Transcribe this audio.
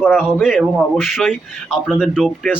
করা হবে এবং অবশ্যই আপনাদের ডোপ টেস্ট।